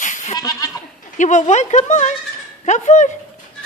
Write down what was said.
You want one? Come on. Come forward.